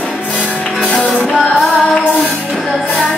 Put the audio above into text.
Oh,